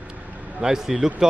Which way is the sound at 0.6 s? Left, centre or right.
Centre.